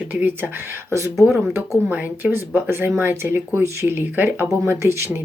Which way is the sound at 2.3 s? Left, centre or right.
Right.